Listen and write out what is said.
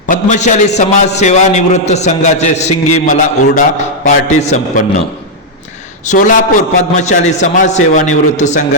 पद्मशाली समाज सेवा निवृत्त संघाचे सिंगी मला उरडा पार्टी संपन्न. सोलापूर पद्मशाली समाज सेवा निवृत्त संघ.